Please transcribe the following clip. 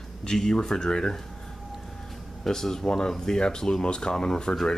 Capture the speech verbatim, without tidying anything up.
G E refrigerator. This is one of the absolute most common refrigerators.